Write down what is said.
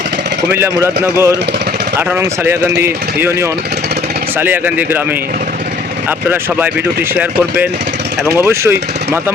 কুমিল্লা মুরাদনগর 18 নং সালিয়াকান্দি ইউনিয়ন সালিয়াকান্দি গ্রামে। আপনারা সবাই ভিডিওটি শেয়ার করবেন এবং অবশ্যই মাতা।